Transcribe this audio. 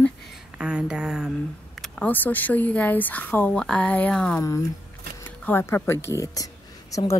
And also show you guys how I propagate. So I'm going